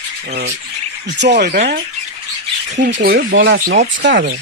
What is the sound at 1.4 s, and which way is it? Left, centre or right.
Speech, right.